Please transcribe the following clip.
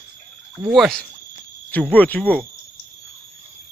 Wes, jumbo jumbo.